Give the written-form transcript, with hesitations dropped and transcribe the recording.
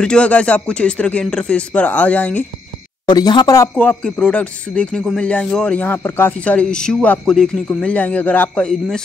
फिर जो है गाइस आप कुछ इस तरह के इंटरफेस पर आ जाएंगे और यहाँ पर आपको आपके प्रोडक्ट्स देखने को मिल जाएंगे और यहाँ पर काफ़ी सारे इश्यू आपको देखने को मिल जाएंगे। अगर आपका इनमें से।